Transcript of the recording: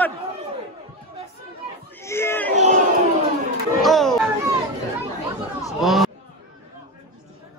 Oh.